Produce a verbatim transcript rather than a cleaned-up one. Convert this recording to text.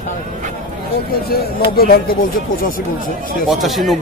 বলছে নব্বই ভাঙতে বলছে, পঁচাশি বলছে। পঁচাশি।